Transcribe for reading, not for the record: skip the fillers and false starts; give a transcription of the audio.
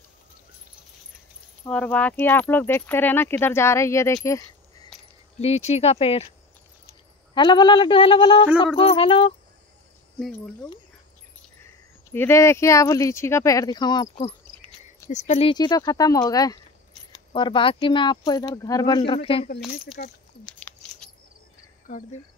और बाकी आप लोग देखते रहना किधर जा रहे हैं। ये देखिए लीची का पेड़। हेलो बोलो लड्डू, हेलो बोलो सबको, हेलो। नहीं बोल रहा हूँ। ये देखिए आप लीची का पेड़ दिखाऊं आपको, इस पे लीची तो ख़त्म हो गए। और बाकी मैं आपको इधर घर बन रखे हैं। काट दे।